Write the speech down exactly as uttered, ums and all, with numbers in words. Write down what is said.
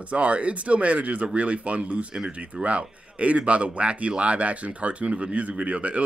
Are, it still manages a really fun, loose energy throughout, aided by the wacky live-action cartoon of a music video that